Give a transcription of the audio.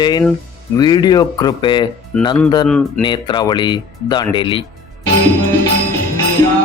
Jain, video ಕೃಪೆ ನಂದನ್ ನೇತ್ರಾವಳಿ, ದಾಂಡೇಲಿ.